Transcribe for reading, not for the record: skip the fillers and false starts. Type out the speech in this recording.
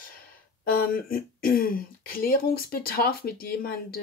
Klärungsbedarf mit jemandem.